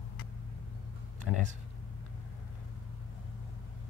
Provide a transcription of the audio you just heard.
أنا اسف.